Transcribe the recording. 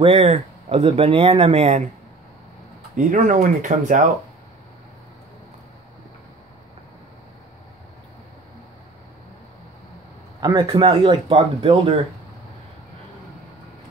Beware of the Bananaman. You don't know when it comes out. I'm gonna come out you like Bob the Builder.